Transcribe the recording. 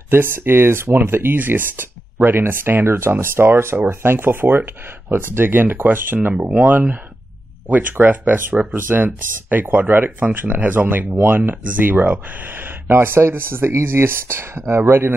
This is one of the easiest readiness standards on the STAAR, so we're thankful for it. Let's dig into question number 1. Which graph best represents a quadratic function that has only one zero? Now I say this is the easiest readiness